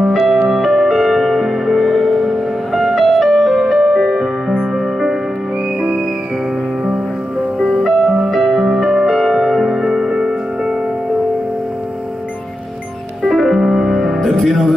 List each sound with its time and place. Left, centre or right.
0.3 s music: centre
5.8 s music: centre
7.5 s music: centre
10.1 s music: right
13.2 s music: centre